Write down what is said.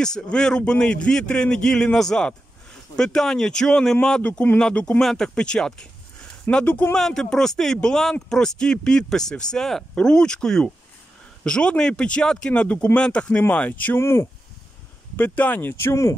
Ліс вирубаний 2-3 неділі назад. Питання, чого нема на документах печатки? На документи простий бланк, прості підписи, все, ручкою. Жодної печатки на документах немає. Чому? Питання, чому?